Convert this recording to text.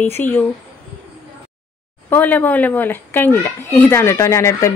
See you. പോലെ പോലെ പോലെ കഴിഞ്ഞില്ല. ഇതാണ് കേട്ടോ ഞാനെടുത്ത.